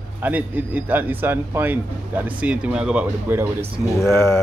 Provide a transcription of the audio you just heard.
And it's on point. Got the same thing when I go back with the brother with the smoke. Yeah.